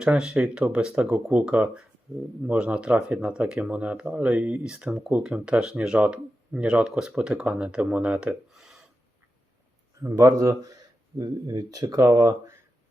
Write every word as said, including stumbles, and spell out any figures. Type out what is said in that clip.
Częściej to bez tego kulka można trafić na takie monety, ale i, i z tym kulkiem też nierzadko, nierzadko spotykane te monety. Bardzo ciekawa.